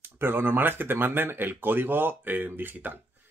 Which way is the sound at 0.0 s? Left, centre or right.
Right.